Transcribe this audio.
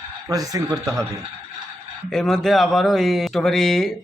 Processing করতে হবে। এর মধ্যে আবারও এই স্ট্রবেরি।